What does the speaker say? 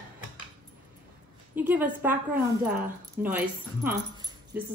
You give us background noise, huh? This